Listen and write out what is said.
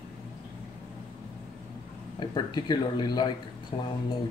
I particularly like clown loach.